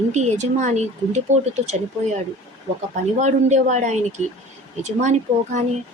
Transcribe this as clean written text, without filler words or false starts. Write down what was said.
ఇంటి యజమాని గుండెపోటుతో చనిపోయాడు. ఒక పనివాడుండేవాడాయనకి. యజమాని పోగానే.